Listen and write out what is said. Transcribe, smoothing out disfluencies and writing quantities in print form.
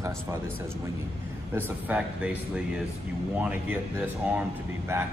Classify this as winging. This effect basically is you want to get this arm to be back.